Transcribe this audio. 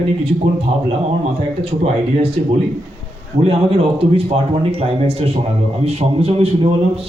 নিয়ে কিছুক্ষণ ভাবলাম, আমার মাথায় একটা ছোট আইডিয়া এসছে, বলি বলে আমাকে রক্তবীজ পার্ট 1-এর ক্লাইম্যাক্সটা শোনালো। আমি সঙ্গে সঙ্গে শুনে বললাম,